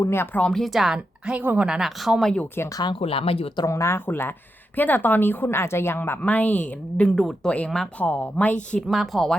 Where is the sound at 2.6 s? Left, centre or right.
Left.